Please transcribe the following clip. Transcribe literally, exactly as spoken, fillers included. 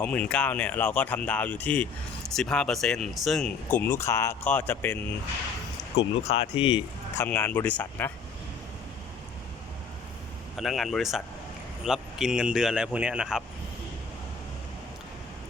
หมื่นเก้าพัน เนี่ยเราก็ทำดาวอยู่ที่ สิบห้าเปอร์เซ็นต์ซึ่งกลุ่มลูกค้าก็จะเป็น กลุ่มลูกค้าที่ทำงานบริษัทนะ พนักงานบริษัทรับกินเงินเดือนอะไรพวกนี้นะครับ